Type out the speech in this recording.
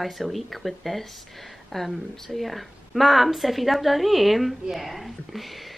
A week with this. So yeah. Mom, سفیداب داریم؟ Yeah.